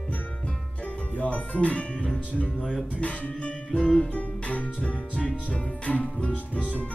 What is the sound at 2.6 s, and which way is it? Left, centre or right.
Speech, centre.